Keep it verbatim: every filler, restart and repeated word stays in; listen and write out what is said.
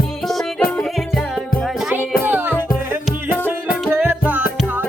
শিশির ভেজা ঘাসে। শিশির ভেজা।